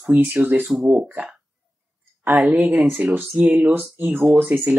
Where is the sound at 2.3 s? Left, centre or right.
Right.